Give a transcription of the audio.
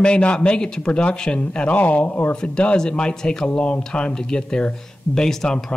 May not make it to production at all, or if it does, it might take a long time to get there based on